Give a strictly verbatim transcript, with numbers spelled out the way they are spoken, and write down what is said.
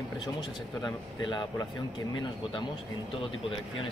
Siempre somos el sector de la población que menos votamos en todo tipo de elecciones.